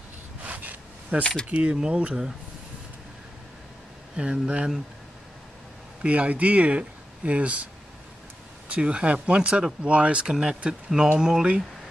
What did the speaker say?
That's the gearmotor. And then the idea is to have one set of wires connected normally